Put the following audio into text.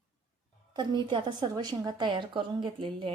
तर मी इथे आता सर्व शेंगा तयार करून घेतलेली आहे.